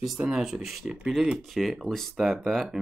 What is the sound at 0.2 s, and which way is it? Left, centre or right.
Speech, centre.